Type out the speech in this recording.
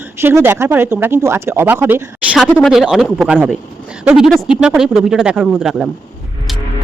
সেগুলো দেখার পরে তোমরা কিন্তু আজকে অবাক হবে, সাথে তোমাদের অনেক উপকার হবে। তো ভিডিওটা স্কিপ না করে পুরো ভিডিওটা দেখার অনুরোধ রাখলাম।